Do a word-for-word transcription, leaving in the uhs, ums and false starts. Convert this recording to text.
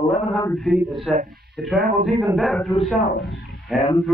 eleven hundred feet a second. It travels even better through solids and through